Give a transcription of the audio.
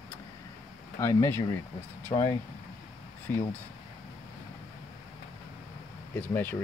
I measure it with the Trifield. It's measuring.